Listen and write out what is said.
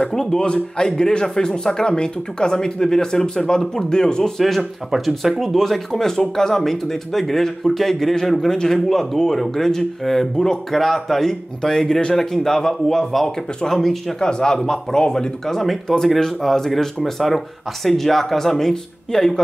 Século XII, a igreja fez um sacramento que o casamento deveria ser observado por Deus, ou seja, a partir do século XII é que começou o casamento dentro da igreja, porque a igreja era o grande regulador, o grande burocrata aí, então a igreja era quem dava o aval que a pessoa realmente tinha casado, uma prova ali do casamento. Então as igrejas começaram a sediar casamentos, e aí o